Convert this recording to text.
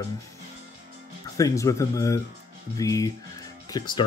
things within the Kickstarter.